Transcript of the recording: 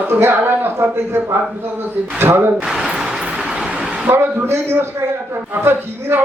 तुम्ही आला नसता तर इथे 5 दिवसाचं झालं. मला जुने दिवस काही आठवण. आता शिबिर.